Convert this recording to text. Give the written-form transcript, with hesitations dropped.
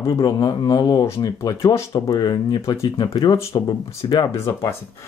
Выбрал наложенный платеж, чтобы не платить наперед, чтобы себя обезопасить.